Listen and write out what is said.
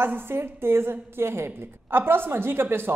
Quase certeza que é réplica. A próxima dica, pessoal,